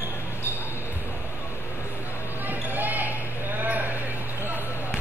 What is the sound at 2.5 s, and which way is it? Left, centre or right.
Basketball bounce, right.